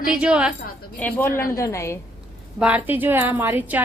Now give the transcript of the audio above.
जो है, ये बोलण दो ना, ये भारती जो है हमारी चाय।